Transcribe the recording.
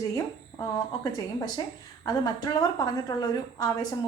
ചെയ്യും, ഒക്കെ ചെയ്യും. പക്ഷേ അത് മറ്റുള്ളവർ പറഞ്ഞിട്ടുള്ളൊരു ആവേശം.